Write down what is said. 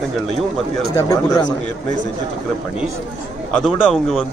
திட்டங்கள்லையும் மத்திய அரசு மாநில அரசாங்கம் ஏற்கனவே செஞ்சுட்டு இருக்கிற பணி, அதோடு அவங்க வந்து.